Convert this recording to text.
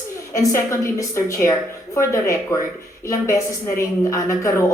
And secondly, Mr. Chair, for the record, ilang beses na rin nagkaroon